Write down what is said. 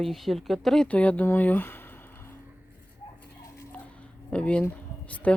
Їх тільки три, то я думаю, він встигає.